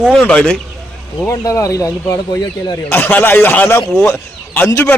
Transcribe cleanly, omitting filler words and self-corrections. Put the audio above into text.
പൂവുണ്ടോ അതില്? പൂവുണ്ടോന്ന് അറിയില്ല, അതിനിപ്പോ അവിടെ പോയി നോക്കിയാലേ അറിയുള്ളൂ. അല്ല, പൂവ് 5.